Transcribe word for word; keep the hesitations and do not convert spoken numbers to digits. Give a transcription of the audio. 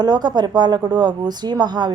సర్వలోక పరిపాలకుడు అగు శ్రీ మహా.